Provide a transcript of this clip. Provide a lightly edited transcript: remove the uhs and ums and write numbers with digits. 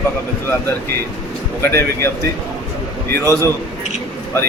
మిత్రులందరికీ ఒకటే విజ్ఞప్తి. ఈరోజు మరి.